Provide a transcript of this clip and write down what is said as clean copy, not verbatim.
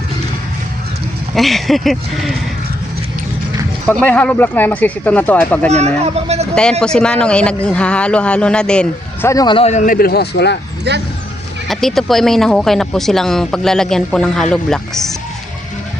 Pag may hollow block na yan, masisita na to ay pag ganyan na yan. At ayan po si Manong ay naghahalo-halo na din. Saan yung ano, yung level hose? Wala. At dito po ay may nahukay na po silang paglalagyan po ng hollow blocks.